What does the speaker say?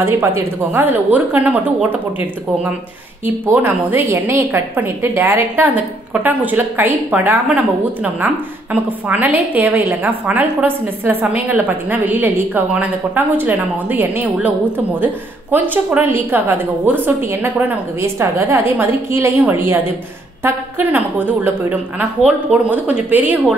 மாதிரி பார்த்து எடுத்துக்கோங்க. அதில் ஒரு கண்ணை மட்டும் ஓட்டை போட்டு எடுத்துக்கோங்க. இப்போது நம்ம வந்து எண்ணெயை கட் பண்ணிவிட்டு டைரெக்டாக அந்த கொட்டாங்குச்சியில் கைப்படாமல் நம்ம ஊற்றுனோம்னா நமக்கு ஃபனலே தேவையில்லைங்க. ஃபனல் கூட சில சமயங்களில் பார்த்திங்கன்னா வெளியில் லீக் ஆகும். ஆனால் அந்த கொட்டாங்குச்சியில் நம்ம வந்து எண்ணெயை உள்ளே ஊற்றும் போது கொஞ்சம் கூட லீக் ஆகாதுங்க. ஒரு சொட்டு எண்ணெய் கூட நமக்கு வேஸ்ட் ஆகாது. அதே மாதிரி கீழேயும் வழியாது, டக்குன்னு நமக்கு வந்து உள்ளே போயிடும். ஆனால் ஹோல் போடும்போது கொஞ்சம் பெரிய ஹோல்.